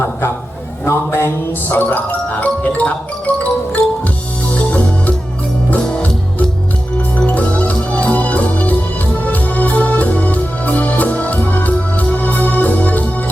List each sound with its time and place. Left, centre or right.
0.9 s a sound: left
1.7 s music: left
7.2 s music: centre